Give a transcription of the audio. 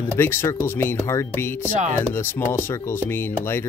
The big circles mean hard beats, and the small circles mean lighter.